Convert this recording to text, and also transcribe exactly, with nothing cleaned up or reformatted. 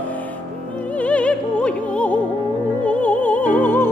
你不有。